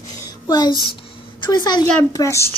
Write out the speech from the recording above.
Was 25-yard breaststroke.